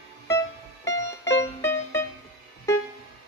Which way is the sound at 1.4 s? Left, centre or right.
Centre.